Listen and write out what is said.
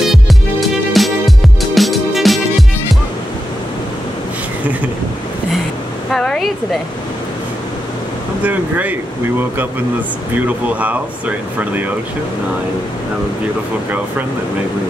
How are you today? I'm doing great. We woke up in this beautiful house right in front of the ocean. I have a beautiful girlfriend that made me